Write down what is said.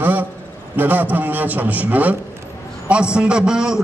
Ya da atanmaya çalışılıyor. Aslında bu